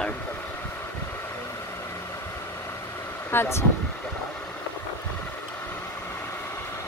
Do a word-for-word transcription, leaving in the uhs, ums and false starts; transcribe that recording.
আচ্ছা।